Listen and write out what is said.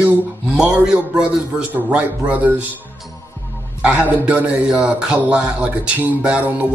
Mario Brothers versus the Wright Brothers. I haven't done a collab, like a team battle in a